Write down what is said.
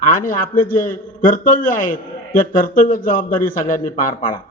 आणि आपले जे कर्तव्य आहेत ते कर्तव्य जबाबदारी सगळ्यांनी पार पाडा.